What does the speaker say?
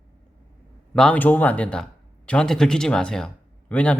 마음이 좁으면 안 된다. 저한테 긁히지 마세요. 왜냐면